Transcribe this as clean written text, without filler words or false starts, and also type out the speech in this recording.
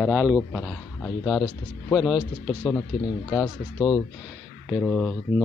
Algo para ayudar a estas, bueno, estas personas tienen casas, todo, pero no.